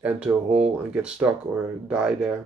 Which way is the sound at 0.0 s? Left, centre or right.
Centre.